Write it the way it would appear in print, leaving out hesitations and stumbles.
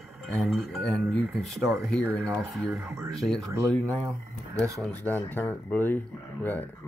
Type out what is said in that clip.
And you can start hearing off your, see it's blue now? This one's done turned blue. Right.